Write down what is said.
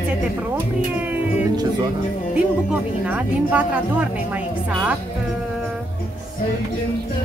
Rețete proprie. Din ce zonă? Din Bucovina, din Vatra Dornei mai exact.